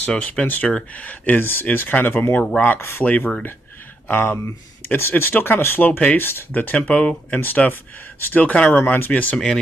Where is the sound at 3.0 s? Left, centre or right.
Left.